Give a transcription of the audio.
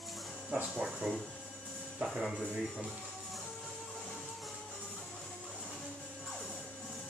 That's quite cool. Ducking underneath them.